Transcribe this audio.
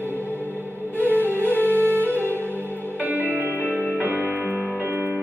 (no speech)